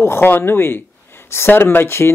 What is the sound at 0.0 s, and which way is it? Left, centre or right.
Speech, left.